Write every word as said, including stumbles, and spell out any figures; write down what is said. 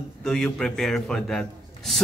Do you prepare for that?